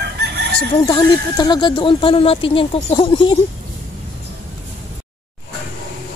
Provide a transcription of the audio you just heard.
Sobrang dami po talaga doon. Paano natin yan kukunin?